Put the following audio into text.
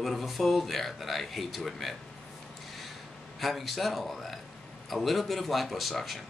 Bit of a fold there that I hate to admit. Having said all of that, a little bit of liposuction.